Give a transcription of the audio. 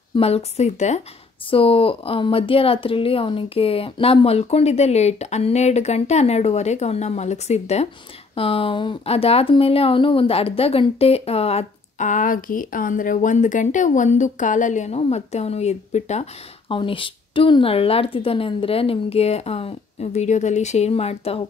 ಮಲಗಿಸಿದ್ದೆ. So ಮಧ್ಯರಾತ್ರಿಲಿ ಅವನಿಗೆ, ನಾನು ಮಲ್ಕೊಂಡಿದ್ದೆ late, 12 ಗಂಟೆ 12:30ಗೆ ಅವನ್ನ ಮಲಗಿಸಿದ್ದೆ. ಅದಾದಮೇಲೆ ಅವನು ಒಂದು ಅರ್ಧ ಗಂಟೆ ಆಗಿ, ಅಂದರೆ 1 ಗಂಟೆ 1 ಕಾಲಲ್ಲೇನೋ ಮತ್ತೆ ಅವನು ಎದ್ಬಿಟ್ಟ. ಅವನೆಷ್ಟು ನರಳಾಡ್ತಿದ್ದಾನೆ ಅಂದರೆ ನಿಮಗೆ ವಿಡಿಯೋದಲ್ಲಿ ಶೇರ್ ಮಾಡ್ತಾ ಹೋಗ್ತೀನಿ.